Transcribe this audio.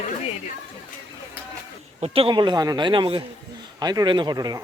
ഒറ്റ കൊമ്പുള്ള സാധനമുണ്ട്, അതിന് നമുക്ക് അതിന്റെ കൂടെ ഒന്ന് ഫോട്ടോ എടുക്കണം.